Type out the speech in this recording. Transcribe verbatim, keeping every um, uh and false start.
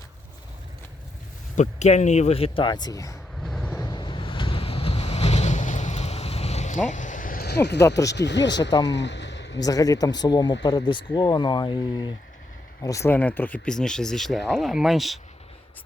Пекельної вегетації. Ну, ну туди трошки гірше, там взагалі там солому передисковано і рослини трохи пізніше зійшли, але менш.